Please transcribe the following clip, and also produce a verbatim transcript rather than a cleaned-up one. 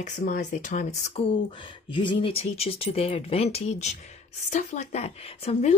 Maximize their time at school, using their teachers to their advantage, stuff like that. So I'm really